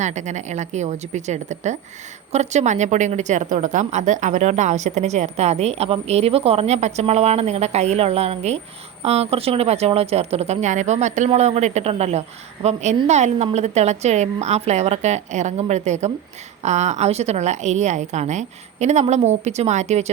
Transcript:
നന്നായിട്ടിങ്ങനെ ഇളക്കി യോജിപ്പിച്ചെടുത്തിട്ട് കുറച്ച് മഞ്ഞൾപ്പൊടിയും കൂടി ചേർത്ത് കൊടുക്കാം. അത് അവരവരുടെ ആവശ്യത്തിന് ചേർത്താൽ മതി. അപ്പം എരിവ് കുറഞ്ഞ പച്ചമുളകാണ് നിങ്ങളുടെ കയ്യിലുള്ളതെങ്കിൽ കുറച്ചും കൂടി പച്ചമുളക് ചേർത്ത് കൊടുക്കാം. ഞാനിപ്പം വറ്റൽമുളകും കൂടി ഇട്ടിട്ടുണ്ടല്ലോ. അപ്പം എന്തായാലും നമ്മളിത് തിളച്ച് കഴിയുമ്പം ആ ഫ്ലേവറൊക്കെ ഇറങ്ങുമ്പോഴത്തേക്കും ആവശ്യത്തിനുള്ള എരിയായി കാണേ. ഇനി നമ്മൾ മൂപ്പിച്ച് മാറ്റി വെച്ച്.